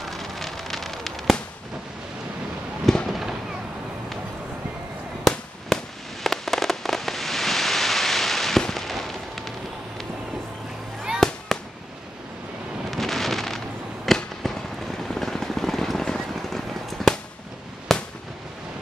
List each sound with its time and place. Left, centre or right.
0.0 s fireworks: centre
2.9 s fireworks: centre
5.2 s fireworks: centre
11.1 s fireworks: centre
12.9 s a sound: centre
14.0 s fireworks: centre
15.0 s vehicle: centre
17.9 s fireworks: centre